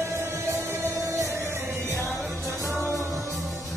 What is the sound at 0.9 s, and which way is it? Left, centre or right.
Music, right.